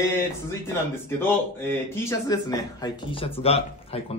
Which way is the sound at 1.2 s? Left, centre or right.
Centre.